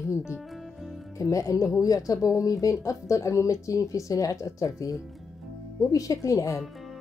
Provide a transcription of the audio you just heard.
الهندي، كما أنه يعتبر من بين أفضل الممثلين في صناعة الترفيه وبشكل عام.